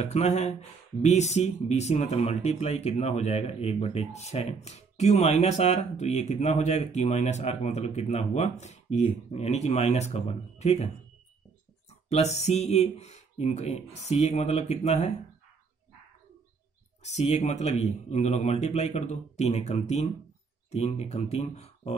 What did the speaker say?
रखना है। BC, BC मतलब मल्टीप्लाई कितना हो जाएगा 1/6, Q minus are, तो ये कितना हो जाएगा, Q minus are का मतलब कितना हुआ ये, यानी कि माइनस का 1, ठीक है, प्लस CA, इनको CA का मतलब कितना है, CA का मतलब ये, इन दोनों को मल्टीप्लाई कर दो, 3 एकम 3, 3 एकम 3 और।